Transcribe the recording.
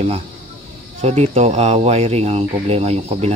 So dito, wiring ang problema yung kabila.